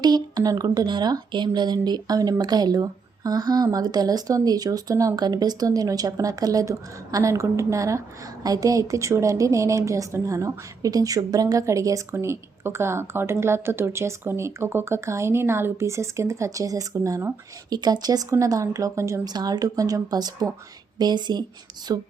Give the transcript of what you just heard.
అని అనుకుంటున్నారా? ఏం లేదండి, అవి నిమ్మకాయలు. ఆహా, మాకు తెలుస్తుంది, చూస్తున్నాం, కనిపిస్తుంది, నువ్వు చెప్పనక్కర్లేదు అని అనుకుంటున్నారా? అయితే చూడండి నేనేం చేస్తున్నాను. వీటిని శుభ్రంగా కడిగేసుకుని ఒక కాటన్ క్లాత్తో తుడిచేసుకొని ఒక్కొక్క కాయని 4 పీసెస్ కింద కట్ చేసేసుకున్నాను. ఈ కట్ చేసుకున్న దాంట్లో కొంచెం సాల్ట్, కొంచెం పసుపు వేసి.